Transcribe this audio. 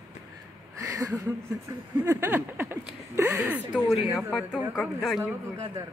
Для истории, а потом когда-нибудь.